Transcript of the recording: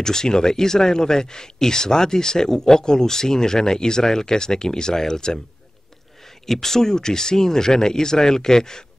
Među sinove Izraelove i svadi se u okolu sin žene Izraelke s nekim Izraelcem. I psujući sin žene Izraelke,